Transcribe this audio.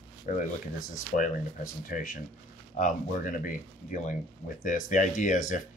Really look at this as spoiling the presentation. We're going to be dealing with this. The idea is if